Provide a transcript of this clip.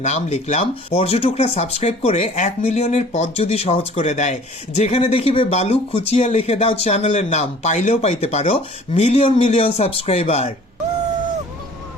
নাম লিখলাম। পর্যটকরা সাবস্ক্রাইব করে 1 মিলিয়নের পথ যদি সহজ করে দেয়। যেখানে দেখিবে বালু, খুঁচিয়া লিখে দাও চ্যানেলের নাম, পাইলেও পাইতে পারো million million subscriber.